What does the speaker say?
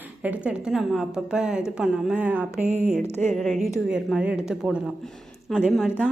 எடுத்து எடுத்து நம்ம அப்பப்போ இது பண்ணாமல் அப்படியே எடுத்து ready to wear மாதிரி எடுத்து போடலாம். அதே மாதிரி தான்.